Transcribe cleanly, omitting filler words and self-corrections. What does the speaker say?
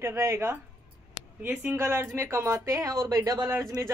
रहेगा। ये सिंगल अर्ज में कम आते हैं और भाई डबल अर्ज में।